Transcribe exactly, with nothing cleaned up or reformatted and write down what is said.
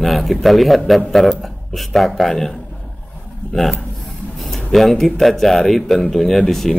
Nah, kita lihat daftar pustakanya. Nah, yang kita cari tentunya di sini.